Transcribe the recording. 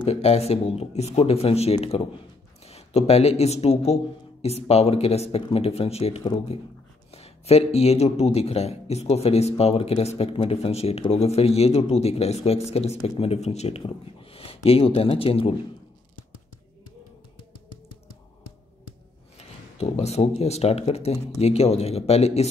ऐसे बोल दो, इसको डिफ्रेंशिएट करो, तो पहले इस 2 को इस पावर के रेस्पेक्ट में डिफ्रेंशिएट करोगे, फिर ये जो 2 दिख रहा है इसको फिर इस पावर के रेस्पेक्ट में डिफ्रेंशिएट करोगे, फिर ये जो 2 दिख रहा है इसको x के रेस्पेक्ट में डिफ्रेंशिएट करोगे। यही होता है ना चेन रूल। तो बस हो गया, स्टार्ट करते हैं। ये क्या हो जाएगा, पहले इस